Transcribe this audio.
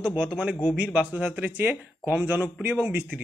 বর্তমানে গভীর বাস্তুশাস্ত্রের চেয়ে কম জনপ্রিয় এবং বিস্তৃত।